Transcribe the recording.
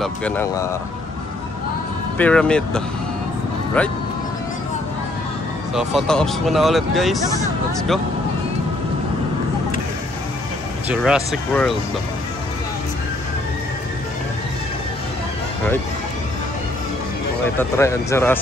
Love ka ng pyramid. Right? So, photo ops muna ulit, guys. Let's go. Jurassic World. Right? Okay, tatry ang Jurassic.